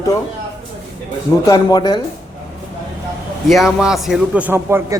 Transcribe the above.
নূতন মডেল ইয়ামা সেলুটো সম্পর্কে।